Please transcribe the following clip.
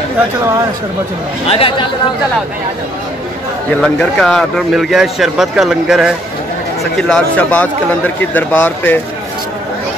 ये लंगर का ऑर्डर मिल गया है, शरबत का लंगर है सखी लाल शहबाज कलंदर की दरबार पे।